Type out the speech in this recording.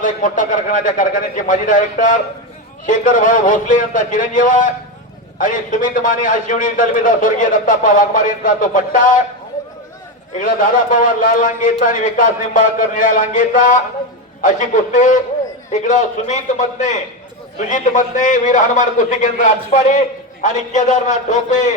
एक मोठा कारखाना, त्या कारखान्याचे माजी डायरेक्टर शेखर भाऊ भोसले यांचा चिरंजीव आहे आणि सुमित माने हा शिवणी तालमीचा स्वर्गीय दत्ताप्पा वाघमारे यांचा तो पट्टा आहे. इकडं दादा पवार लाल लांगेचा आणि विकास निंबाळकर निळ्या लांगेचा अशी कुस्ती. इकडं सुमित मदने, सुजित मदने, वीर हनुमान कुस्ती केंद्र आटपाडी आणि केदारनाथ ढोपे.